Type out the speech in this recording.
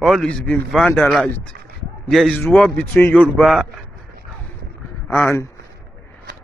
All is been vandalized. There is war between Yoruba and.